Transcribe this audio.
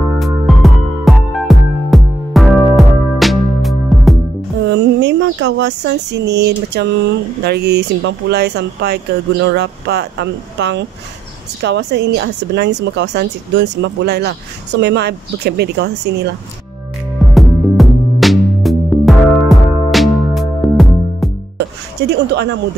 Memang kawasan sini macam dari Simpang Pulai sampai ke Gunung Rapat, Ampang, kawasan ini sebenarnya semua kawasan Dun Simpang Pulai lah. So memang I berkempen di kawasan sini lah. Jadi untuk anak muda.